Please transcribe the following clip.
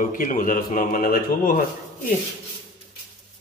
В кільму, зараз вона в мене ледь волога і.